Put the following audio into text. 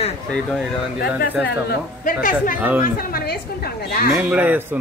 చేయటం ఇలాంటి చేస్తాము. అవును. మనం వేసుకుంటాం కదా, మేము కూడా చేస్తున్నాం.